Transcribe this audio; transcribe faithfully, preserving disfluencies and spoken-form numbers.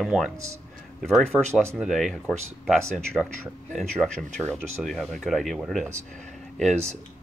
Ones. The very first lesson of the day, of course, past the introduction, introduction material, just so you have a good idea what it is, is